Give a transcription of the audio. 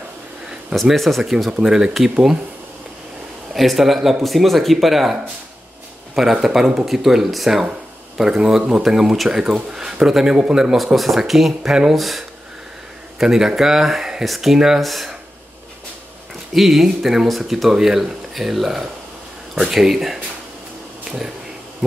Las mesas, aquí vamos a poner el equipo. Esta la pusimos aquí para tapar un poquito el sound, para que no tenga mucho eco. Pero también voy a poner más cosas aquí, panels, que van a ir acá, esquinas. Y tenemos aquí todavía el arcade.